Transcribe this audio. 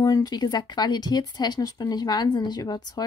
Und wie gesagt, qualitätstechnisch bin ich wahnsinnig überzeugt.